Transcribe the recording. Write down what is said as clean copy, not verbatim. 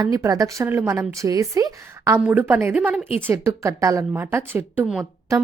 అన్ని ప్రదక్షిణలు మనం చేసి ఆ ముడుపు అనేది మనం ఈ చెట్టుకు కట్టాలన్నమాట. చెట్టు మొత్తం.